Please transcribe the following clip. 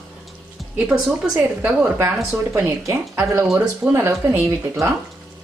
இப்போ சூப்பு செய்கிறதுக்காக ஒரு பேனை சூடு பண்ணியிருக்கேன். அதில் ஒரு ஸ்பூன் அளவுக்கு நெய் விட்டுக்கலாம்.